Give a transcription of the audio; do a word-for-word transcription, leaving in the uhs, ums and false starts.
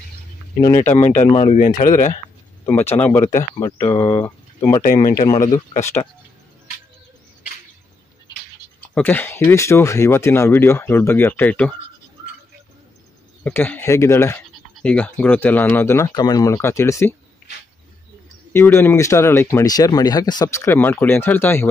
ಇನ್ನು ನೀಟಾಗಿ ಮೇಂಟೈನ್ ಮಾಡಿದ್ವಿ ಅಂತ ಹೇಳಿದ್ರೆ ತುಂಬ ಚೆನ್ನಾಗಿ ಬರುತ್ತೆ. ಬಟ್ ತುಂಬ ಟೈಮ್ ಮೇಂಟೈನ್ ಮಾಡೋದು ಕಷ್ಟ. ಓಕೆ, ಇದಿಷ್ಟು ಇವತ್ತಿನ ವೀಡಿಯೋ ಇವಳ ಬಗ್ಗೆ ಅಪ್ಡೇಟು. ಓಕೆ, ಹೇಗಿದ್ದಾಳೆ ಈಗ ಗ್ರೋತ್ ಎಲ್ಲ ಅನ್ನೋದನ್ನು ಕಮೆಂಟ್ ಮೂಲಕ ತಿಳಿಸಿ. ಈ ವಿಡಿಯೋ ನಿಮ್ಗೆ ಇಷ್ಟ ಆದರೆ ಲೈಕ್ ಮಾಡಿ, ಶೇರ್ ಮಾಡಿ, ಹಾಗೆ ಸಬ್ಸ್ಕ್ರೈಬ್ ಮಾಡ್ಕೊಳ್ಳಿ ಅಂತ ಹೇಳ್ತಾ.